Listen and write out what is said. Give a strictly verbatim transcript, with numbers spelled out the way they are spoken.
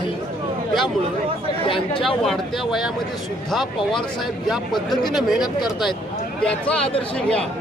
त्यामुळं त्यांच्या वाढत्या वयामध्ये सुद्धा पवारसाहेब ज्या पद्धतीनं मेहनत करतायत त्याचा आदर्श घ्या.